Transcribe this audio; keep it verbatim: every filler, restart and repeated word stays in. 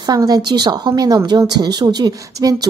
放在句首，后面呢我们就用陈述句，这边主。